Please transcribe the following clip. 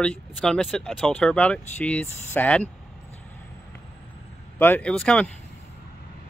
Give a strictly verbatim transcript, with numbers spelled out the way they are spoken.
It's gonna miss it. I told her about it. She's sad, but it was coming.